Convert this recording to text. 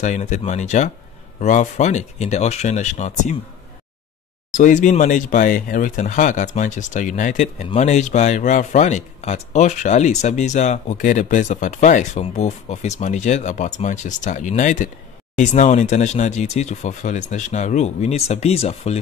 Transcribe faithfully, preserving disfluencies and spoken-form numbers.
United manager Ralf Rangnick in the Austrian national team. So he's being managed by Erik ten Hag at Manchester United and managed by Ralf Rangnick at Austria. Ali Sabitzer will get the best of advice from both of his managers about Manchester United. He's now on international duty to fulfill his national role. We need Sabitzer fully.